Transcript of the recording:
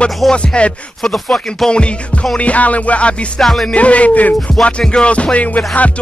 But horsehead for the fucking bony Coney Island where I be styling in Nathan's, watching girls playing with hot